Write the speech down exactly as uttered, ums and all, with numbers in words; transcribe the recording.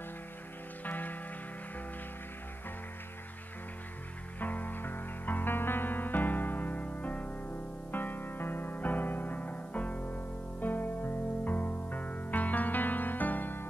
(no speech)